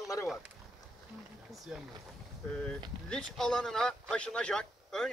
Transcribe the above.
Var. Liç alanına taşınacak.